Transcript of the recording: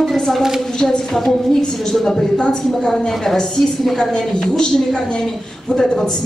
Красота заключается в таком миксе между наполитанскими корнями, российскими корнями, южными корнями. Вот это вот.